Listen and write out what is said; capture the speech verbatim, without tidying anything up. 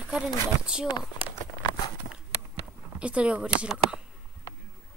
Descarguen el archivo. Esto le va a aparecer acá.